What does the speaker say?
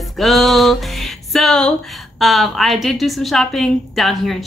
Let's go. So I did do some shopping down here in